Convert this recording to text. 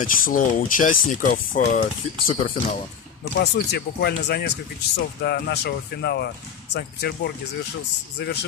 Число участников суперфинала. Ну, по сути, буквально за несколько часов до нашего финала в Санкт-Петербурге завершилась.